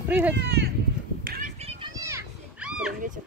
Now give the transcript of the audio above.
Прыгать. Блин, ветер.